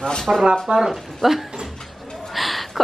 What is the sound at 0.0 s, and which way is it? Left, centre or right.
Speech, centre.